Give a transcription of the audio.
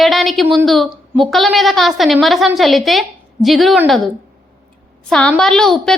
చేయడానికి ముందు ముక్కల మీద కాస్త నిమ్మరసం చల్లితే జిగురు ఉండదు. సాంబార్లో ఉప్పు.